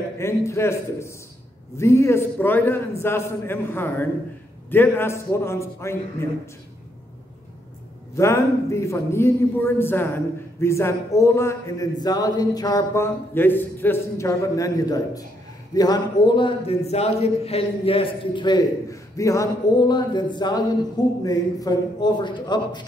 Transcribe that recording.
En Christus. Wie aus Breeda un Sestren em Harn, dit es waut ons eent moakt. Wan wie von nieem jebuaren sent, wie sent aula en dänselwjen Kjarpa, Jesus Christus sien Kjarpa, nenjedeept. Wie haben aula dänselwjen Heiljen Jeist jekjräajen. Wie haben aula dänselwjen Hopninj von Oppstonen